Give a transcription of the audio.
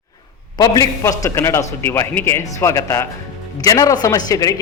Public first Kannada ಸುದ್ದಿವಾಹಿನಿಗೆ ಸ್ವಾಗತ. ಜನರ ಸಮಸ್ಯೆಗಳಿಗೆ.